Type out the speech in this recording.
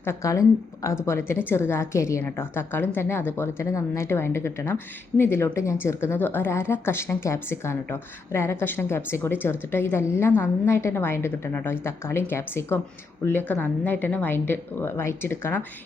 തക്കാളിയും അതുപോലെ തന്നെ ചെറുതാക്കി അരിയണം കേട്ടോ. തക്കാളിയും തന്നെ അതുപോലെ തന്നെ നന്നായിട്ട് വഴണ്ട് കിട്ടണം. ഇനി ഇതിലോട്ട് ഞാൻ ചേർക്കുന്നത് ഒരര കഷ്ണം ക്യാപ്സിക്കാണ് കേട്ടോ. ഒരു അര കഷ്ണം ക്യാപ്സിക്കം കൂടി ചേർത്തിട്ട് ഇതെല്ലാം നന്നായിട്ട് തന്നെ വഴണ്ട് കിട്ടണം കേട്ടോ. ഈ തക്കാളിയും ക്യാപ്സിക്കും ഉള്ളിയൊക്കെ നന്നായിട്ട് തന്നെ വഴറ്റിയെടുക്കണം.